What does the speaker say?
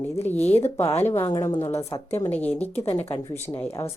ഇതിൽ ഏത് പാല് വാങ്ങണമെന്നുള്ളത് സത്യം പറഞ്ഞാൽ എനിക്ക് തന്നെ കൺഫ്യൂഷനായി.